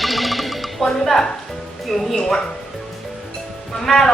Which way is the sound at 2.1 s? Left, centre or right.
Centre.